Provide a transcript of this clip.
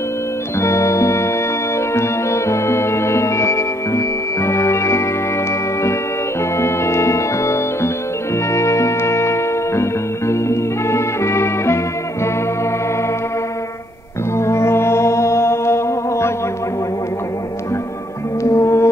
ขออยู่